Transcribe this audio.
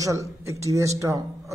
Activist.